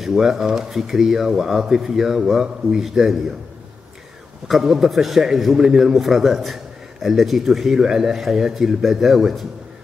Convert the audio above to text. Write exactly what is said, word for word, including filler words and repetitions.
أجواء فكرية وعاطفية ووجدانية. وقد وظف الشاعر جملة من المفردات التي تحيل على حياة البداوة.